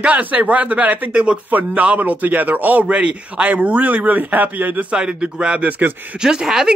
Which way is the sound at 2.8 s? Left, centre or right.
Right.